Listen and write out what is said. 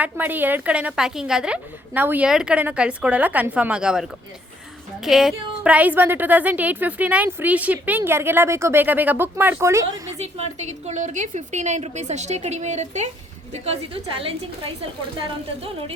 Start ಮಾಡಿ. ಎರಡು ಕಡೆನೂ ಪ್ಯಾಕಿಂಗ್ ಆದರೆ ನಾವು ಎರಡು ಕಡೆನೂ ಕಳಿಸ್ಕೊಡಲ್ಲ ಕನ್ಫರ್ಮ್ ಆಗೋವರೆಗೂ. ಓಕೆ, ಪ್ರೈಸ್ ಬಂದು 2859, free shipping. ಯಾರಿಗೆಲ್ಲ ಬೇಕು ಬೇಗ ಬೇಗ ಬುಕ್ ಮಾಡ್ಕೊಳ್ಳಿ. ವಿಸಿಟ್ ಮಾಡಿ ತೆಗೆದುಕೊಳ್ಳೋರಿಗೆ ₹59 ಅಷ್ಟೇ ಕಡಿಮೆ ಇರುತ್ತೆ, because ಇದು ಚಾಲೆಂಜಿಂಗ್ ಪ್ರೈಸ್ ಅಲ್ಲಿ ಕೊಡ್ತಾ ಇರೋಂಥದ್ದು ನೋಡಿ.